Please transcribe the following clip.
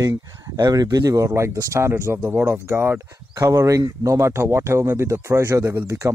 Every believer like the standards of the Word of God, covering no matter whatever may be the pressure, they will become.